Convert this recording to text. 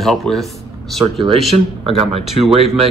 Help with circulation. I got my two WaveMaker.